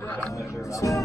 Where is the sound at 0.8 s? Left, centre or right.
Left.